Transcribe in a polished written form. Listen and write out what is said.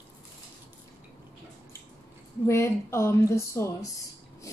With the sauce.